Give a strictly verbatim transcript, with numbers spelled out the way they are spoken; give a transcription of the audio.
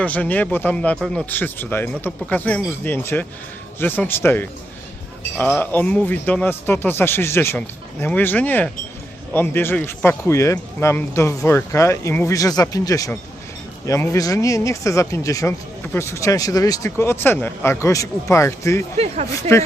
Że nie, bo tam na pewno trzy sprzedaje. No to pokazuję mu zdjęcie, że są cztery. A on mówi do nas to to za sześćdziesiąt. Ja mówię, że nie. On bierze już, pakuje nam do worka i mówi, że za pięćdziesiąt. Ja mówię, że nie, nie chcę za pięćdziesiąt, po prostu chciałem się dowiedzieć tylko o cenę. A gość uparty Wpycha do tej wpycha.